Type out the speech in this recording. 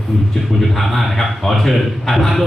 คุณจุฑามาศนะครับ ขอเชิญถ่ายภาพร่วม